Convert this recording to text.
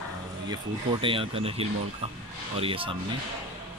ये food court है यहाँ का नखील मॉल का, और ये सामने।